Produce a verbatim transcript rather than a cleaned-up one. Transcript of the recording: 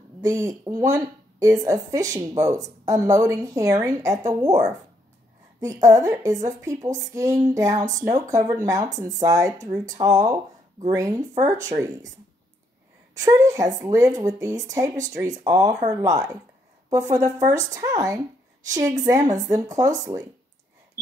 The one is of fishing boats unloading herring at the wharf. The other is of people skiing down snow-covered mountainside through tall, green fir trees. Trudy has lived with these tapestries all her life, but for the first time, she examines them closely.